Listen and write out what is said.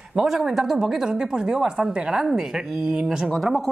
Vamos a comentarte un poquito, es un dispositivo bastante grande y nos encontramos con